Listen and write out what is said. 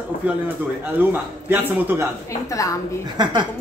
O più allenatore? A Roma, piazza molto calda. Entrambi.